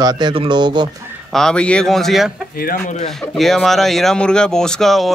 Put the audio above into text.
आते हैं तुम लोगों को। हाँ भाई ये कौन सी है? हीरा मुर्गा। ये हमारा हीरा मुर्गा बोस का।